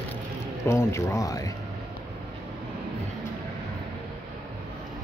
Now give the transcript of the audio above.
Bone dry.